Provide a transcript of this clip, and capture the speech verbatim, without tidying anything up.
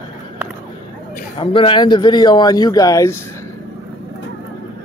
I'm gonna end the video on you guys.